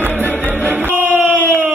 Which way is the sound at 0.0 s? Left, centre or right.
Right.